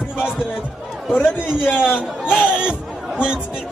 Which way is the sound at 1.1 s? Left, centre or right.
Left.